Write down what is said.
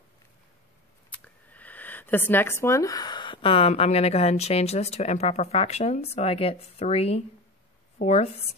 This next one, I'm going to go ahead and change this to improper fraction. So I get 3/4.